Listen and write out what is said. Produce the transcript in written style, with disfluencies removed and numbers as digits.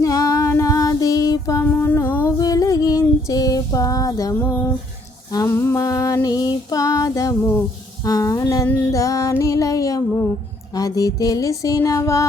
జ్ఞానదీపమును వెలిగించే పాదము అమ్మా నీ పాదము ఆనంద నిలయము అది తెలిసిన.